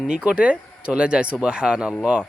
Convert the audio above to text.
নিকটে চলে যায়। সুবহানাল্লাহ।